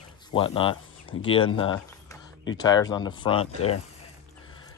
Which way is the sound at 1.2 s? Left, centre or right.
Centre.